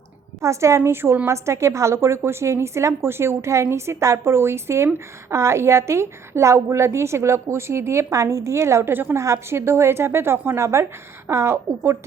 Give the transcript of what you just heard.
ফার্স্টে আমি শোল মাছটাকে ভালো করে কষিয়ে নিছিলাম, কষিয়ে উঠায় নিছি। তারপর ওই সেম ইয়াতেই লাউগুলো দিয়ে সেগুলো কষিয়ে দিয়ে পানি দিয়ে লাউটা যখন হাফ সিদ্ধ হয়ে যাবে তখন আবার উপর।